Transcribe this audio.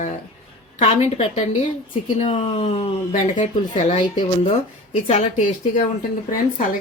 Comment పెట్టండి chicken బెండకాయ పులుసు ఎలా అయితే ఉందో. ఇది చాలా టేస్టీగా ఉంటుంది ఫ్రెండ్స్. అలాగే.